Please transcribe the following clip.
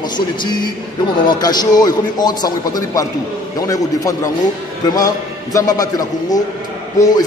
Soni ti ekoma bakasho, ekomi honte, sango epanzani partout. Yango naye kodéfendre yango. Vraiment, Nzambe abatela Congo mpo.